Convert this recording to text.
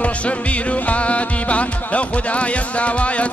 ڕۆشنبیر و ئادیبە لەو خودایم داوایە.